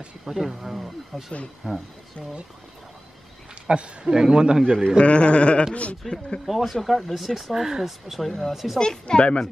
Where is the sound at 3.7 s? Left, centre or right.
Right.